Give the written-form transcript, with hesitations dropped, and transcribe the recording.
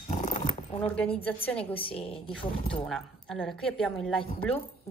Un'organizzazione così di fortuna. Allora, qui abbiamo il light blue.